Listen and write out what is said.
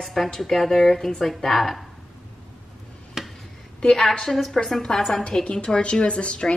spend together, things like that. The action this person plans on taking towards you is the Strength.